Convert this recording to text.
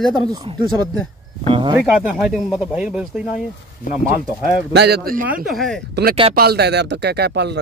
जाता हम तो दो शब्द भाई कहते हैं हमारे मतलब भाई व्यवस्था ही ना है। ना माल तो है। ना माल तो है। तुमने क्या पाल दिया अब तक, क्या क्या पाल?